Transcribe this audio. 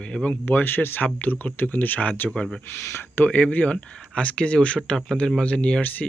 এবং বয়সের ছাপ দূর করতে কিন্তু সাহায্য করবে। তো এভরিওয়ান, আজকে যে ওষুধটা আপনাদের মাঝে নিয়ে আসছি,